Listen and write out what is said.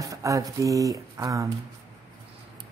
Of the